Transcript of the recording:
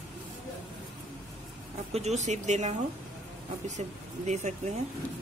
आपको जो शेप देना हो आप इसे दे सकते हैं।